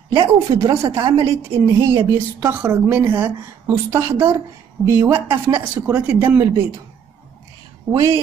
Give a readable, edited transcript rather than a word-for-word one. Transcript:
لقوا في دراسة اتعملت إن هي بيستخرج منها مستحضر بيوقف نقص كرات الدم البيضاء.